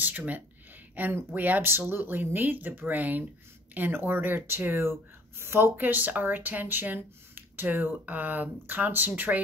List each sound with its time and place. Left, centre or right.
0.0 s speech: right
5.8 s speech: right